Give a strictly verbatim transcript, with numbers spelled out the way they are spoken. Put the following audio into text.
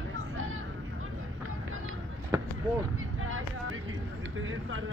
Four. Vicky, it's the inside of